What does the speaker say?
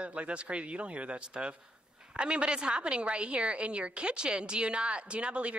Like, that's crazy. You don't hear that stuff. I mean, but it's happening right here in your kitchen. Do you not believe